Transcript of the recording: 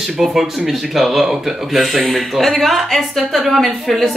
Ikke på folk som ikke klarer å kle seg om vinteren. Vet du hva? Jeg støtter, du har min fulle.